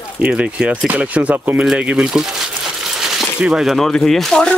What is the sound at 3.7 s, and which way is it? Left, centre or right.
Speech, centre.